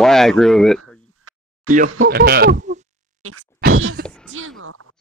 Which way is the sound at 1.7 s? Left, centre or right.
Right.